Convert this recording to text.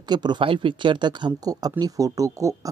के profile picture तक हमको अपनी फ़ोटो को।